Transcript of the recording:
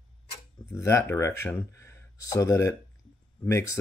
that direction so that it makes